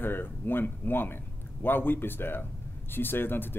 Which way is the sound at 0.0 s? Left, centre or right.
Left.